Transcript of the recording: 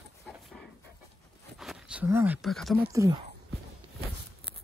砂がいっぱい固まってるよ。